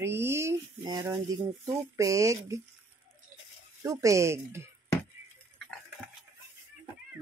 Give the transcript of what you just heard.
Meron ding tupig. Tupig.